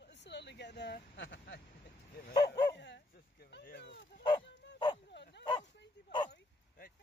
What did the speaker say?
Slowly get there. Yeah. Just give it here. No, no, crazy boy.